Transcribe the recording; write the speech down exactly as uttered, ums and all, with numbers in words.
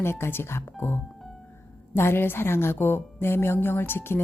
에까지 갚고 나를 사랑하고 내 명령을 지키는.